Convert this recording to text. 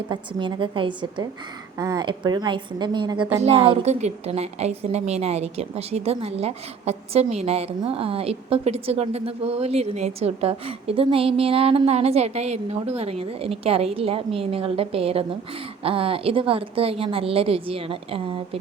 പച്ചമീനൊക്കെ കഴിച്ചിട്ട് എപ്പോഴും ഐസിന്റെ മീനൊക്കെ തന്നെ എല്ലാവർക്കും കിട്ടണേ ഐസിന്റെ മീനായിരിക്കും. പക്ഷേ ഇത് നല്ല പച്ച മീനായിരുന്നു. ഇപ്പം പിടിച്ച് കൊണ്ടുവന്ന പോലെ ഇരുന്നേച്ചു കേട്ടോ. ഇത് നെയ്മീനാണെന്നാണ് ചേട്ടായി എന്നോട് പറഞ്ഞത്. എനിക്കറിയില്ല മീനുകളുടെ പേരൊന്നും. ഇത് വറുത്ത് കഴിഞ്ഞാൽ നല്ല രുചിയാണ്.